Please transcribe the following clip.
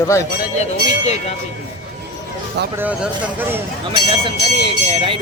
ભાઈ. ફરજિયાત હોવી જ જોઈએ ટ્રાફિક. આપણે હવે દર્શન કરીએ. અમે દર્શન કરીએ કે રાઈડ.